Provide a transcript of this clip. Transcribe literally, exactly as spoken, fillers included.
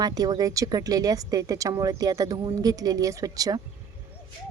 माती वगैरे चिकटलेली असते, त्याच्यामुळे ती आता धुवून घेतलेली आहे स्वच्छ.